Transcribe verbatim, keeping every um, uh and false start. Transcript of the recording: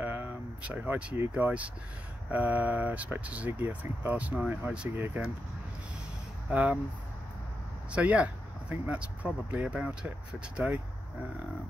Um, so hi to you guys. Uh, I spoke to Ziggy, I think, last night. Hi Ziggy again. Um, so yeah, I think that's probably about it for today. Um,